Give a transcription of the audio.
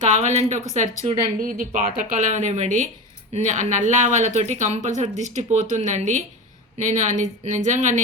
కావాలంటే ఒకసారి చూడండి, ఇది పాతకాలం రెమెడీ. నల్ల ఆవాలతోటి కంపల్సరీ దిష్టి పోతుందండి. నేను నిజంగా.